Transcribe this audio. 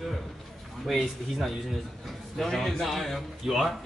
Wait, he's not using his. No, he is. No, I am. You are?